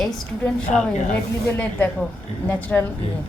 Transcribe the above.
এই স্টুডেন্ট সব রেড লেবেলের দেখো ন্যাচারাল ইয়ে।